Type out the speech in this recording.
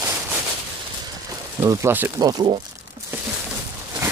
Another plastic bottle.